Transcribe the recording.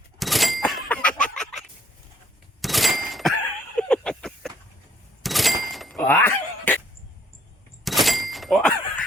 Ah! Oh.